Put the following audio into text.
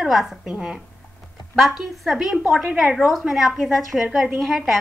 करवा सकते हैं। बाकी सभी इंपॉर्टेंट एड्रेस मैंने आपके साथ शेयर कर दिए हैं।